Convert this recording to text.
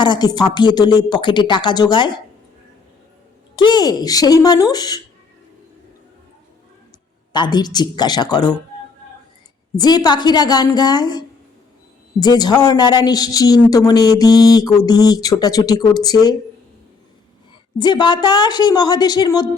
রাতে ফাঁপিয়ে তোলে, পকেটে টাকা জোগায়? কে সেই মানুষ? তাদের জিজ্ঞাসা করো। যে পাখিরা গান গায়, যে ঝর্ণারা নিশ্চিন্ত মনে এদিক ওদিক ছোটাছুটি করছে, যে বাতাস এই মহাদেশের মধ্যে।